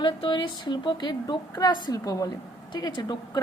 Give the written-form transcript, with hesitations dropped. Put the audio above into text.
তৈরি শিল্পকে ডোকরা শিল্প বলে, ঠিক আছে, ডোকরা।